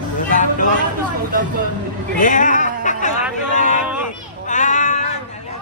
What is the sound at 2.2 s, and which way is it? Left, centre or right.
Speech, left.